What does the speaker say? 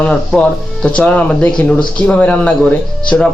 রান্নার পর। তো চলেন আমরা দেখি নুডলস কিভাবে রান্না করে সেটা।